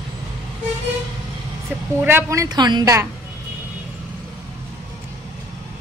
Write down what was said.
ସେ ପୁରା ପୁଣି ଥଣ୍ଡା।